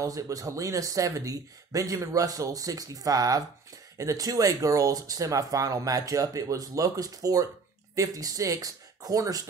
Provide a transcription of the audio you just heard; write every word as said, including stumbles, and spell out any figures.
It was Helena seventy, Benjamin Russell sixty-five. In the two A girls semifinal matchup, it was Locust Fork fifty-six, Cornerstone.